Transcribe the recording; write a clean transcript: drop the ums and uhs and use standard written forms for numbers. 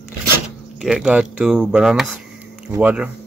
Okay, I got two bananas, water.